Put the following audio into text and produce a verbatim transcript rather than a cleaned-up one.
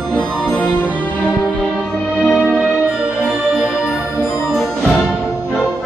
(no speech)